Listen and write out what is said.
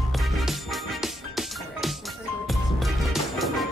All right.